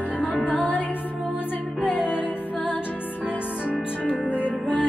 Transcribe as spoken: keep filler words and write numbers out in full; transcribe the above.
My body froze in bed if I just listen to it right.